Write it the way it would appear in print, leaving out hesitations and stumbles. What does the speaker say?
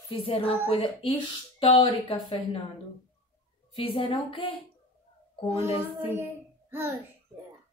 Fizeram uma coisa histórica, Fernando. Fizeram o quê? Quando assim. Roxa.